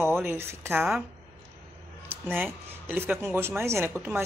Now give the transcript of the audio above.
Mole ele ficar, né? Ele fica com gosto de maisena. Quanto mais